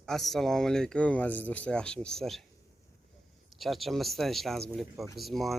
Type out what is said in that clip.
Assalomu alaykum, aziz do'stlar, yaxshimisizlar? Charchamasdan ishlarimiz bo'lyapti. Biz.